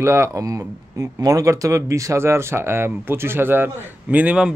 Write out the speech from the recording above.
মনে করতে হবে 20,000, 25,000 মিনিমাম।